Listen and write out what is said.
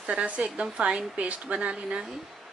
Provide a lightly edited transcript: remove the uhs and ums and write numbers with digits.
इस तरह से एकदम फाइन पेस्ट बना लेना है।